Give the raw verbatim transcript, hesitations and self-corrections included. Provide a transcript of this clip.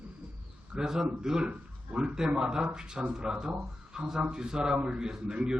그래서 늘 올 때마다 귀찮더라도 항상 뒷사람을 위해서 남겨.